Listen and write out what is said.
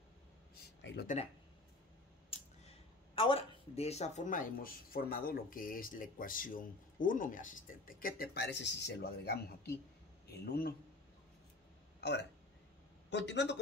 Ahí lo tenemos. Ahora, de esa forma hemos formado lo que es la ecuación 1, mi asistente. ¿Qué te parece si se lo agregamos aquí? El 1. Ahora, continuando con